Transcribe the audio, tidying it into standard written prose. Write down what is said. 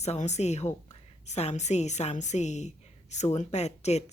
246 3434 087.